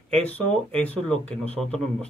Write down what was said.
Eso es lo que nosotros nos